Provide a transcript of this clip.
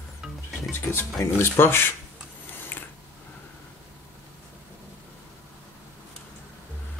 Just need to get some paint on this brush.